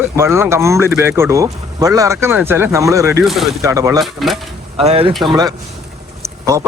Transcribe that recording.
വെള്ളം കംപ്ലീറ്റ് ബാക്കോട്ട് പോകും. വെള്ളം ഇറക്കുന്നത് വെച്ചാൽ നമ്മൾ റെഡ്യൂസർ വെച്ചിട്ടാണ് വെള്ളം ഇറക്കുന്നത്. അതായത് നമ്മൾ ഓപ്പൺ.